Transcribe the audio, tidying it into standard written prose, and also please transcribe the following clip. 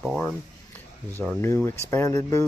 Farm. This is our new expanded booth.